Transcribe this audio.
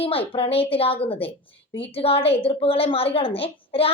പ്രണയത്തിലാകുന്നത്. വീട്ടുകാരുടെ എതിർപ്പുകളെ മറികടന്ന്.